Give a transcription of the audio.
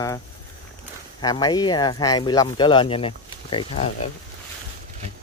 Hai mấy 25 trở lên nha anh em. Cây khá là lớn.